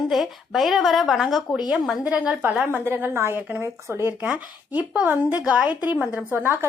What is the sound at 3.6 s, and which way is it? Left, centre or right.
Speech, right.